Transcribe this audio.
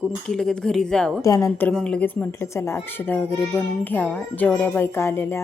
की लगेच घरी जावं. त्यानंतर मग लगेच म्हटलं चला अक्षदा वगैरे बनवून घ्यावा. जेवढ्या बायका आलेल्या.